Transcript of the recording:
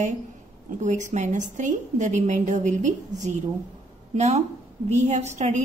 2x minus 3, the remainder will be 0. Now we have studied.